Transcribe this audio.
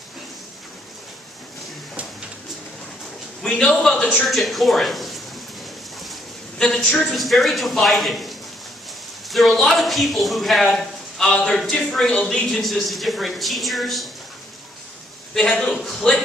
We know about the church at Corinth that the church was very divided. There were a lot of people who had their differing allegiances to different teachers. They had little cliques.